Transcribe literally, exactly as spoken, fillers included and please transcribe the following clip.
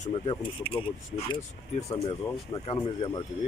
Συμμετέχουμε στον μπλόκο της Νίκαιας, ήρθαμε εδώ να κάνουμε διαμαρτυρία.